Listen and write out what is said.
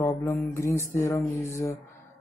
Problem. Green's theorem is.